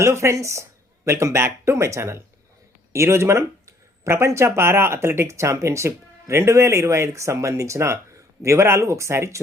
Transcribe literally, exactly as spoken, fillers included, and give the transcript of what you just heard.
Hello friends, welcome back to my channel. ఈరోజు మనం ప్రపంచ పారా అథ్లెటిక్స్ ఛాంపియన్షిప్ రెండు వేల ఇరవై ఐదుకు సంబంధించిన వివరాలు ఒకసారి.